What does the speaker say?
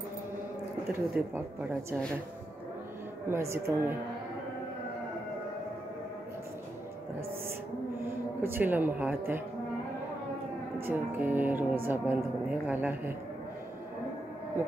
दरूद पाक पढ़ा जा रहा है मस्जिदों में। बस कुछ ही लम्हात हैं जो कि रोज़ा बंद होने वाला है।